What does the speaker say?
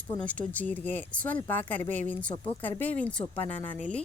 ಸ್ಪೂನಷ್ಟು ಜೀರಿಗೆ, ಸ್ವಲ್ಪ ಕರಿಬೇವಿನ ಸೊಪ್ಪು. ಕರಿಬೇವಿನ ಸೊಪ್ಪನ್ನು ನಾನಿಲ್ಲಿ